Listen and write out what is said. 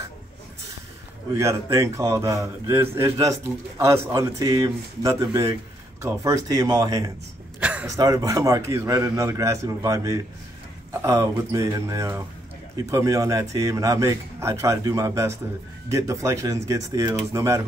We got a thing called, it's just us on the team, nothing big. It's called First Team All Hands. It started by Marquise Redden, another grad student by me, with me, and he put me on that team, and I try to do my best to get deflections, get steals, no matter